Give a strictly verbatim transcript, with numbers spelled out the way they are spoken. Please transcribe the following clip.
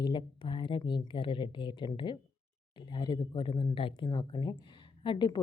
അയിലപ്പാര മീൻ കറി ready ആയിട്ടുണ്ട്. എല്ലാവരും ഇതുപോലെ ഒന്ന് ഉണ്ടാക്കി നോക്കണേ, അടിപൊളി.